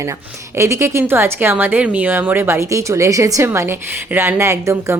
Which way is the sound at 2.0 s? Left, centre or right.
Right.